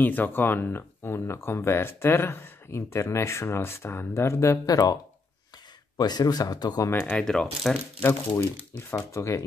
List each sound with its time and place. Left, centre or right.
0.0 s speech: left
4.6 s speech: left
5.9 s speech: left
6.9 s speech: left
7.2 s speech: centre
8.0 s speech: left